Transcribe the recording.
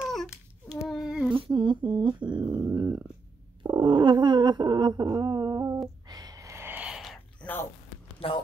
No. No.